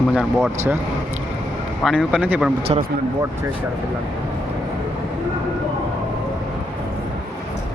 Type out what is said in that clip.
મજાનું બોટ છે, પાણી ઉપર નથી પણ સરસ મજાનું બોટ છે અત્યારે ફિલહાલ.